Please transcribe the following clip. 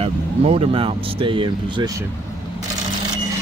Motor mount stay in position.